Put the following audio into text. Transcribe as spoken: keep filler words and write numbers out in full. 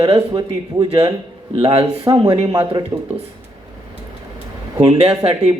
सरस्वती पूजन लालसा मनी मात्र ठेवतोस. हुंड्यासाठी.